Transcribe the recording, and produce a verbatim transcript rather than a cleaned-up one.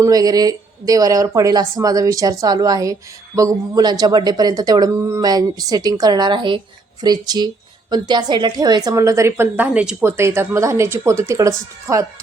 वगैरे देवाऱ्यावर पडेल असं माझा विचार चालू आहे. बघू, मुलांच्या बड्डेपर्यंत तेवढं मॅन सेटिंग करणार आहे फ्रीजची. पण त्या साईडला ठेवायचं म्हणलं तरी पण धान्याची पोतं येतात, मग धान्याची पोतं तिकडंच.